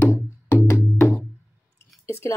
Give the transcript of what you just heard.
इसके।